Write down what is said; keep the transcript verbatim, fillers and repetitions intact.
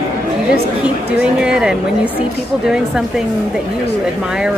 You just keep doing it, and when you see people doing something that you admire.